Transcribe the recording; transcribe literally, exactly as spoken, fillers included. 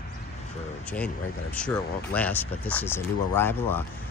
for January, but I'm sure it won't last. But this is a new arrival, a